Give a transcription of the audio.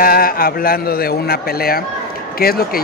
Hablando de una pelea, ¿qué es lo que